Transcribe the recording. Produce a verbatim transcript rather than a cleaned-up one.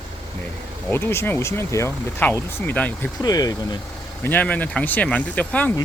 네, 어두우시면 오시면 돼요. 근데 다 어둡습니다. 이거 백 퍼센트예요, 이거는. 왜냐하면은 당시에 만들 때 화학 물